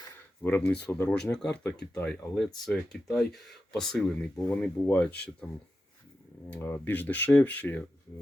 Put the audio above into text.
Виробництво "Дорожня карта", Китай, але це Китай посилений, бо вони бувають ще там більш дешевші.